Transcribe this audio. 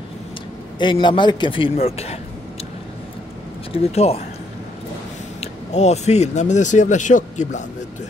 Änglamärken filmjölk. Ska vi ta? A-fil. Nej, men det är så jävla tjock ibland, vet du.